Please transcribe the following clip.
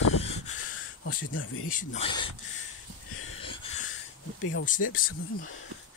I should know really, shouldn't I? Big old steps, some of them.